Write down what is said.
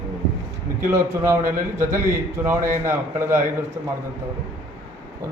ನಿಖಿಲ್ ಅವ್ರ ಚುನಾವಣೆಯಲ್ಲಿ ಜೊತೆಲಿ ಚುನಾವಣೆಯನ್ನು ಕಳೆದ 5 ವರ್ಷ ಮಾಡಿದಂಥವರು.